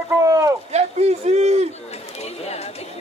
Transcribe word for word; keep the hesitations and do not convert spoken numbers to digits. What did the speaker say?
¡Bien, Pisi!